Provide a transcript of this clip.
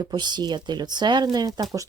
Посіяти люцерни. Також.